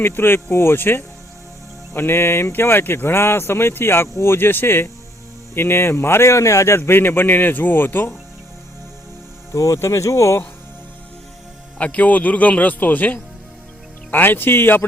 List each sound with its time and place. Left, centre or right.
0.0 s speech: left
9.5 s speech: left
11.8 s speech: left